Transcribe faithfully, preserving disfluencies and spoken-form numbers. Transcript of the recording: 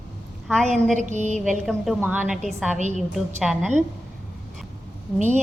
Hi అందరికీ, welcome to Mahanati Savi YouTube channel. Me.